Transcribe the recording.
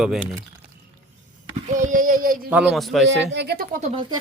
হবে নি। ভালো মাছ পাইছে। এগে তো কত ভালো।